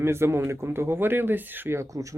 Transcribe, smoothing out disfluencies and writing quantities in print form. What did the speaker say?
Ми з замовником договорились, що я кручу.